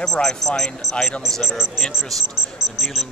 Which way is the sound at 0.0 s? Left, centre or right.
Centre.